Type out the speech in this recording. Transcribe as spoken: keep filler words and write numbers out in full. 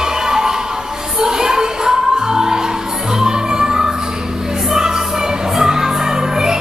So here we go.